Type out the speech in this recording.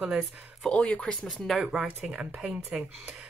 Colours for all your Christmas note writing and painting.